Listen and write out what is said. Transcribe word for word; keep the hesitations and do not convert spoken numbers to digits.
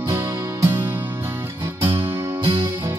(no speech)